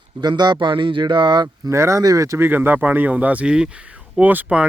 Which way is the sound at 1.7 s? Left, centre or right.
Right.